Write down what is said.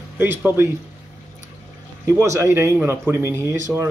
He was 18 when I put him in here, so I